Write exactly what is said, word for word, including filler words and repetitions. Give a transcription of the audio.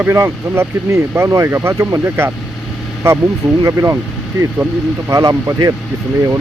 พี่น้องสำหรับคลิปนี้บ้าวน้อยกับพาชมบรรยากาศ ภาพมุมสูงครับพี่น้องที่สวนอินทผลัมประเทศอิสราเอล